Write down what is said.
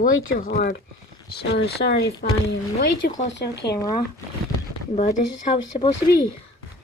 Way too hard. So sorry if I am way too close to the camera, but this is how it's supposed to be.